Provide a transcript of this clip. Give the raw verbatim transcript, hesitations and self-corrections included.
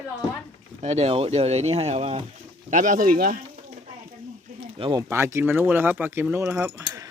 ร้อน เดี๋ยวเดี๋ยวเดี๋ยวนี่ให้เอามาตามไปเอาสวิงปะ ครับผมปลากินมานู่นแล้วครับปลากินมานู่นแล้วครับ